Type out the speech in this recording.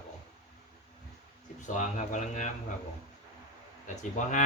ผม12ครับกำลังงามครับผม แต่จีบ่ห้า